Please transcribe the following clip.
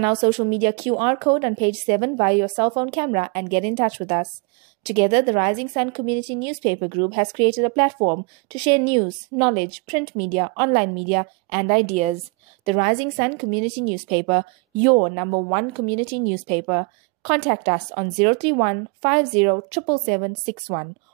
Our social media QR code on page 7 via your cell phone camera and get in touch with us. Together, the Rising Sun Community Newspaper Group has created a platform to share news, knowledge, print media, online media, and ideas. The Rising Sun Community Newspaper, your number one community newspaper. Contact us on 031 50 777 61.